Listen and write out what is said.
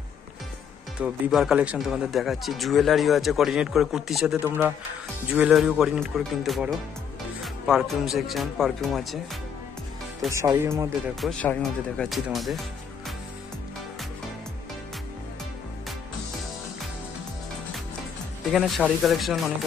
তো Bieber collection তোমাদের দেখাচ্ছি। জুয়েলারিও আছে, কোঅর্ডিনেট করে কুর্তির সাথে তোমরা জুয়েলারিও কোঅর্ডিনেট করে কিনতে পারো। Perfume section, perfume আছে। তো শাড়ির মধ্যে দেখো, শাড়ির মধ্যে দেখাচ্ছি তোমাদের। এখানে শাড়ি কালেকশন অনেক।